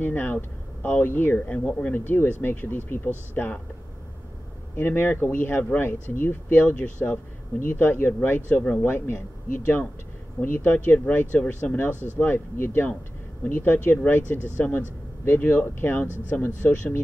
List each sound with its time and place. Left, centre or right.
0.0 s speech: left
4.7 s speech: left
10.4 s speech: left
11.9 s speech: right
12.2 s speech: left